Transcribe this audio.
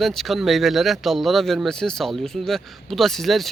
Çıkan meyvelere, dallara vermesini sağlıyorsunuz ve bu da sizler için